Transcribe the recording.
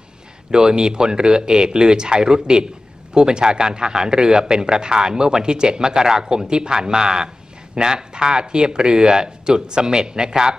โดยมีพลเรือเอกลือชัยรุดดิษฐ์ผู้บัญชาการทหารเรือเป็นประธานเมื่อวันที่ 7 มกราคมที่ผ่านมาณท่าเทียบเรือจุดเสม็ดนะครับ